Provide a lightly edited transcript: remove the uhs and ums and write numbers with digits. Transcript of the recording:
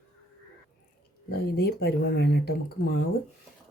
ഇതേ പരുവം വേണം കേട്ടോ നമുക്ക് മാവ്.